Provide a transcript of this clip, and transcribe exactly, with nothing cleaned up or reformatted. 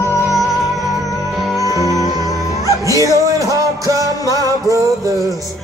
Eagle and Hawk are my brothers.